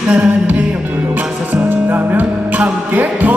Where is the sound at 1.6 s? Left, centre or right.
Right.